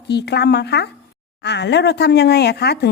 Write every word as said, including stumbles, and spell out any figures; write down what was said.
กี่กรัมอะคะ อ่า แล้วเราทำยังไงอะคะถึง